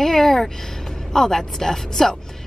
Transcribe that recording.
hair, all that stuff. So